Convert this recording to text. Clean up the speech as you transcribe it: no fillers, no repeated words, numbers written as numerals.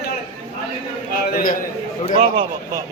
വാ വാ വാ.